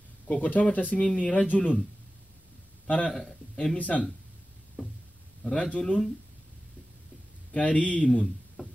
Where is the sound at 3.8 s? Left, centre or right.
Left.